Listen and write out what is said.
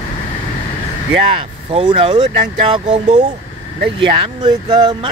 Và phụ nữ đang cho con bú, nó giảm nguy cơ mắc.